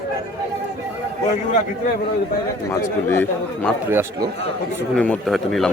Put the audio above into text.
মাছগুলি মাত্রই আসলো, কিছুক্ষণের মধ্যে হয়তো নিলাম।